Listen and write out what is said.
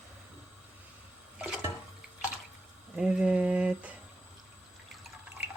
Evet.